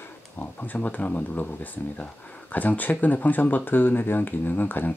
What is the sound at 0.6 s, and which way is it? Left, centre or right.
Speech, left.